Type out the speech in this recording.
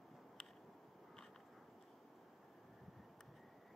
(no speech)